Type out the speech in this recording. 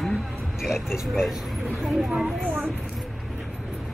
Do you like this place?